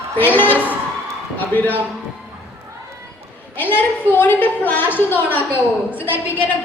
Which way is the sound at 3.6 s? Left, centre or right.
Left.